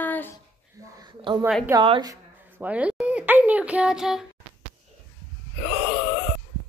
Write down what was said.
Oh my gosh. What is a new character?